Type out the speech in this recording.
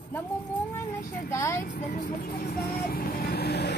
Namumunga na siya, guys. Dali, halika kayo, guys. Tingnan natin.